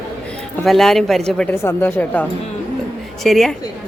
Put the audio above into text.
അപ്പോൾ എല്ലാവരും പരിചയപ്പെട്ടൊരു സന്തോഷം കേട്ടോ. ശരിയാ.